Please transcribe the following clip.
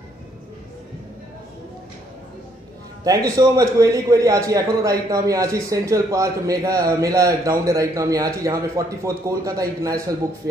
Thank you so much Koeli. Koeli আছি এখনো, right now আমি আছি সেন্ট্রাল পার্ক মেলা গ্রাউন্ডে। রাইট now আমি আছি, जहाँ पे 44th Kolkata International Book.